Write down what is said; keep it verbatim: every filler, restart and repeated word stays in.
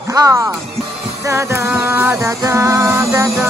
Ah. Da da da da da da.